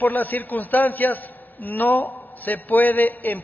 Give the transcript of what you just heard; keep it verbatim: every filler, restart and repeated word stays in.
Por las circunstancias no se puede.